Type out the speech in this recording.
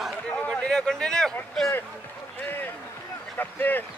Continue, continue. 29, 30, 31।